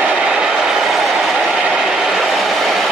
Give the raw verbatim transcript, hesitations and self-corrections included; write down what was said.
(no speech)